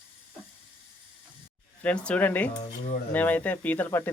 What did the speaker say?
Friends చూడండి, మేమైతే పీతలు పట్టిన.